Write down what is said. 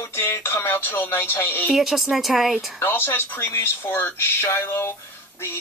Didn't come out till 1998. VHS 1998. It also has previews for Shiloh, the